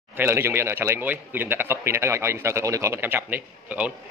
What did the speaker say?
OK ឥឡូវនេះយើងមាន challenge មួយគឺយើងដាក់ទឹកសុទ្ធពីរនាក់ទៅឲ្យ Mr. កអូននៅក្រោមគាត់ចាំចាប់នេះកអូន។